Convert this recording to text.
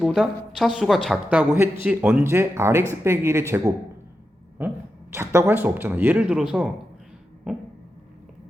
보다 차수가 작다고 했지. 언제? rx 빼기 1의 제곱. 어? 작다고 할 수 없잖아. 예를 들어서 어?